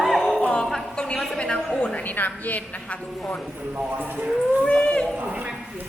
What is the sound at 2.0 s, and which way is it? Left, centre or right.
A woman's voice, left.